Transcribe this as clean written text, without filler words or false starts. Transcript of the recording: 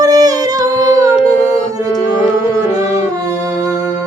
আবর্জনা।